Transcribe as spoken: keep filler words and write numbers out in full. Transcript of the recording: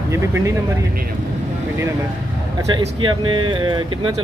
ये भी पिंडी नंबर ही है? पिंडी नंबर। पिंडी नंबर। अच्छा, इसकी आपने कितना चला?